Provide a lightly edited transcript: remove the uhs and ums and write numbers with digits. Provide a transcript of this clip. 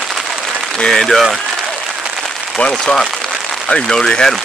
And vinyl top. I didn't even know they had them.